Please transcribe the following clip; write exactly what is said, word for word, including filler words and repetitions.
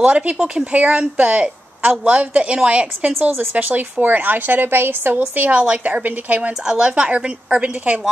A lot of people compare them, but I love the N Y X pencils, especially for an eyeshadow base. So we'll see how I like the Urban Decay ones. I love my Urban, Urban Decay.